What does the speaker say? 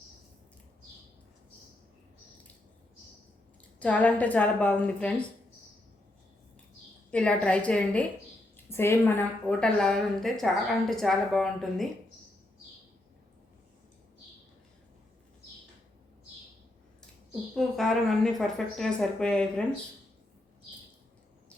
చాలా అంటే చాలా బాగుంది ఫ్రెండ్స్. ఇలా ట్రై చేయండి. సేమ్ మనం హోటల్ లాగా ఉంటే చాలా అంటే చాలా బాగుంటుంది. ఉప్పు కారం అన్నీ పర్ఫెక్ట్గా సరిపోయాయి ఫ్రెండ్స్.